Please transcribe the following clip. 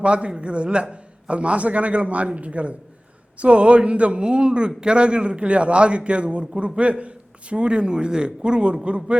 பார்த்துக்கிட்டு இருக்கிறது இல்லை, அது மாதக்கணக்கில் மாறிக்கிட்டு இருக்கிறது. ஸோ இந்த 3 கிரகங்கள் இருக்கு இல்லையா, ராகு கேது ஒரு குரூப்பு, சூரியன் இது குரு ஒரு குரூப்பு.